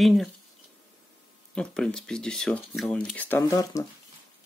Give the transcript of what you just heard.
Ну, в принципе, здесь все довольно-таки стандартно.